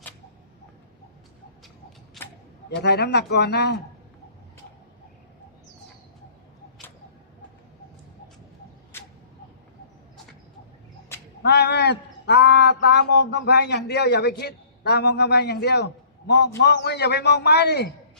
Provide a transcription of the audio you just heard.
อย่าถ่ายน้ำหนักก่อนนะ ไม่ตามองกำแพงอย่างเดียวอย่าไปคิดตามองกำแพงอย่างเดียวมองไม่อย่าไปมองไม้ดิ